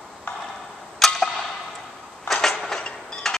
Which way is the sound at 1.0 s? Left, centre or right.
Centre.